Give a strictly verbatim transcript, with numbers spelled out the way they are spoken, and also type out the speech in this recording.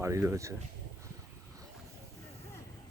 বাড়ি রয়েছে।